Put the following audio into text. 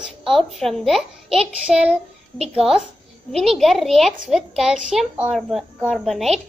Out from the eggshell because vinegar reacts with calcium carbonate.